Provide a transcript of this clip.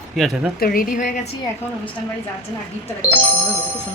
ঠিক আছে না? তো রেডি হয়ে গেছি এখন অনুষ্ঠান বাড়ি যাওয়ার জন্য। আর গিফটটা দেখো কি সুন্দর হয়েছে, খুব সুন্দর।